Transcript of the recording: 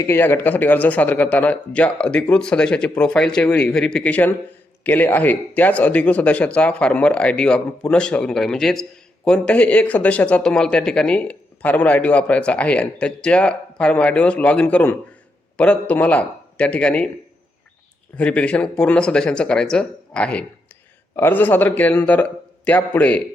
या घटकासाठी अर्ज सादर करताना ज्या अधिकृत सदस्याचे प्रोफाईलच्या वेळी व्हेरिफिकेशन केले आहे, त्याच अधिकृत सदस्याचा फार्मर ID वापरून पुन्हा लॉग इन करावे. म्हणजेच कोणत्याही एक सदस्याचा तुम्हाला त्या ठिकाणी फार्मर ID वापरायचा आहे आणि त्याच्या फार्मर IDवर लॉग इन करून परत तुम्हाला त्या ठिकाणी व्हेरिफिकेशन पूर्ण सदस्यांचं करायचं आहे. अर्ज सादर केल्यानंतर त्यापुढे.